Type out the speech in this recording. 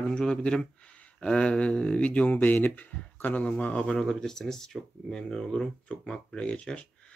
Yardımcı olabilirim. Videomu beğenip kanalıma abone olabilirsiniz. Çok memnun olurum. Çok makbule geçer.